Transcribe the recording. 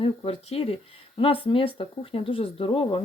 Ми в квартирі. У нас місто, кухня дуже здорова.